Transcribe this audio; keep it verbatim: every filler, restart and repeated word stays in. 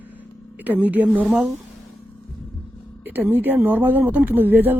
এটা medium normal, এটা medium নর্মালের মতন, কিন্তু রেজাল্ট।